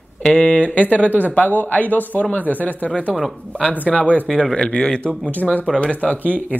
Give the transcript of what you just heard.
Este reto es de pago. Hay dos formas de hacer este reto. Bueno, antes que nada voy a despedir el video de YouTube. Muchísimas gracias por haber estado aquí.